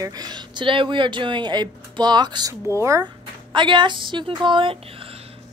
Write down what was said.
Today we are doing a box war, I guess you can call it.